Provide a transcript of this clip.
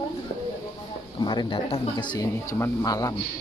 Kemarin datang ke sini cuman malam.